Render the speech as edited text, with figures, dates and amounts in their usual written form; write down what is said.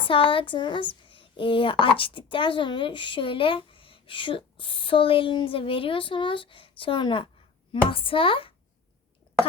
Sağlaksınız. Açtıktan sonra şöyle şu sol elinize veriyorsunuz. Sonra masa.